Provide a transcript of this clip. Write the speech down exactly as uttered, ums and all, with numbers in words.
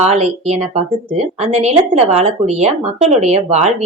பாலை என பகுத்து அந்த நிலத்துல வாழக்கூடிய மக்களுடைய வாழ்வியல்.